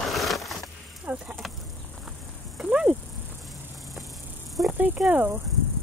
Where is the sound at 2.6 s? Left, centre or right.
Centre.